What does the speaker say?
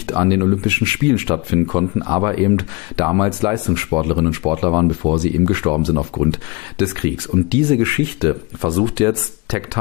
An den Olympischen Spielen stattfinden konnten, aber eben damals Leistungssportlerinnen und Sportler waren, bevor sie eben gestorben sind aufgrund des Kriegs. Und diese Geschichte versucht jetzt Tactile.